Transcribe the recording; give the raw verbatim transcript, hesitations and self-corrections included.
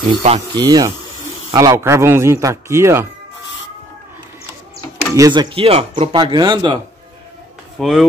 Limpar aqui, ó. Olha lá, o carvãozinho tá aqui, ó. E esse aqui, ó, propaganda, ó. Foi o